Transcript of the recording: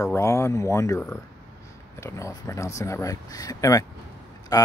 Haran Wanderer. I don't know if I'm pronouncing that right. Anyway.